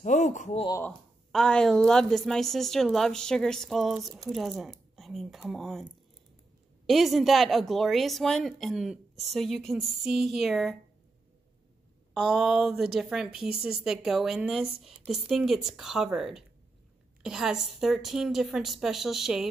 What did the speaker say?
So cool. I love this. My sister loves sugar skulls. Who doesn't? I mean, come on. Isn't that a glorious one? And so you can see here all the different pieces that go in this. This thing gets covered. It has 13 different special shapes.